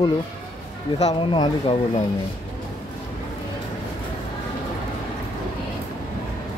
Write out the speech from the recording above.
Ya sakmono ali kawulane.